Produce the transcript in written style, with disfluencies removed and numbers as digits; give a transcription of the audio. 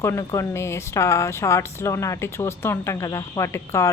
కొన్ని కొన్ని షార్ట్స్లో నాటి చూస్తూ ఉంటాం కదా, వాటికి.